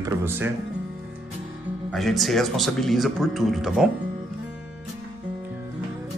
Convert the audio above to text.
Pra você, a gente se responsabiliza por tudo, tá bom?